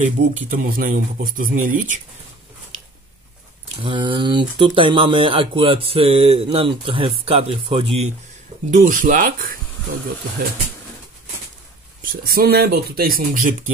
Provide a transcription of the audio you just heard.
Bułki, to można ją po prostu zmielić. Tutaj mamy akurat, nam trochę w kadr wchodzi durszlak. To go trochę przesunę, bo tutaj są grzybki.